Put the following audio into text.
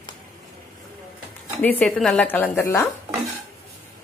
இதையும் சேர்த்து நல்லா கலந்துடலாம்.